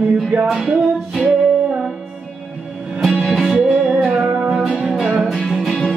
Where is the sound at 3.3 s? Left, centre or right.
Centre.